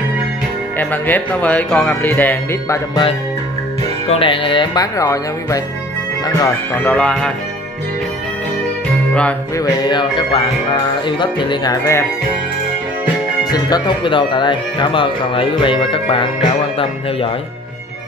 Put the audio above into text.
Em đang ghép nó với con âm ly đèn DIS 300B. Con đèn này em bán rồi nha quý vị, bán rồi, còn đo loa thôi. Rồi quý vị các bạn yêu thích thì liên hệ với em. Xin kết thúc video tại đây. Cảm ơn toàn thể quý vị và các bạn đã quan tâm theo dõi.